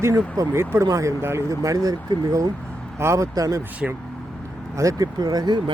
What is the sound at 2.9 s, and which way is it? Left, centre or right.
Speech, right.